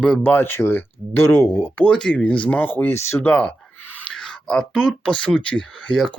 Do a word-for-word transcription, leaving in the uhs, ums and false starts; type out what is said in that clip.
Ви бачили дорогу. Потім він змахує сюди. А тут, по суті, як